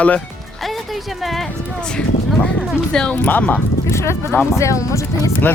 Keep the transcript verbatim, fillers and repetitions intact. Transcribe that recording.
Ale Ale za to idziemy no, muzeum. Mama. Pierwszy raz będę Mama. Muzeum, może to nie jest.